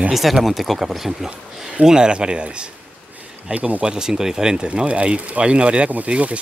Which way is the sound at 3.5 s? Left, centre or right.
Right.